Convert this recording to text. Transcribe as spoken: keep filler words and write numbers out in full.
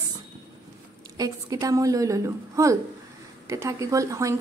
এক্সকেইটা মই লৈ ল'লোঁ, হ'ল। তে থাকি গ'ল সংখ্যা।